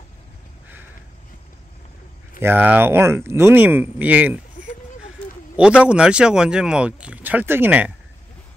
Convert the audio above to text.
야, 오늘 누님, 이 옷하고 날씨하고 완전 뭐 찰떡이네.